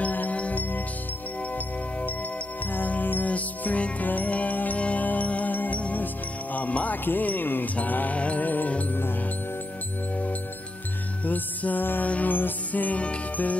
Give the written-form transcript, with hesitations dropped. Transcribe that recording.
And the sprinklers are marking time. The sun will sink.